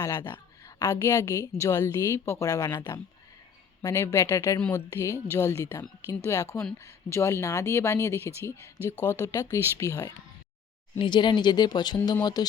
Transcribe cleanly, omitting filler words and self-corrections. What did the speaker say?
আলাদা। আগে আগে জল দিয়েই পকোড়া বানাতাম, মানে ব্যাটারটার মধ্যে জল দিতাম, কিন্তু এখন জল না দিয়ে বানিয়ে দেখেছি যে কতটা ক্রিস্পি হয়। নিজেরা নিজেদের পছন্দ মতো।